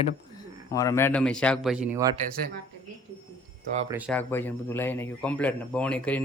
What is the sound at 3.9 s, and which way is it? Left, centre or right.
Speech, centre.